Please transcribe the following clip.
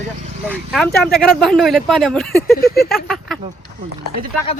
आमच्या आमच्या घरात भांडण होईल पाण्यामुळे. टाका.